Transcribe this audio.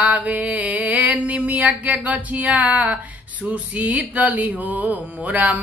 भावे निमिया के गछिया सुशीतली हो मोरा।